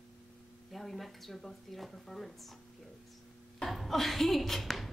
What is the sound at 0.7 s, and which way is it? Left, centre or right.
Speech, centre.